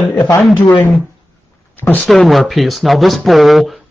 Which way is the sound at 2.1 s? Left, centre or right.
Centre.